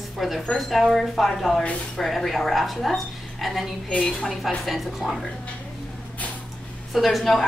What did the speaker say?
For the first hour, $5 for every hour after that, and then you pay 25 cents a kilometer. So there's no